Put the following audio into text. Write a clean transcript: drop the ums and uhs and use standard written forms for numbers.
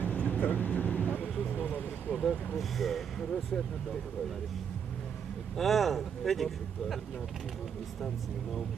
А, Эдик. На дистанции на.